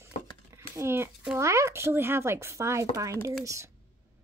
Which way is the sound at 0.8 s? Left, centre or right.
Right.